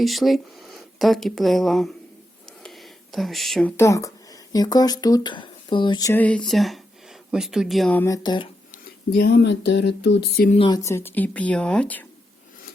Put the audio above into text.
Йшли, так і плела. Так що, так, яка ж тут виходить ось тут діаметр? Діаметр тут 17,5.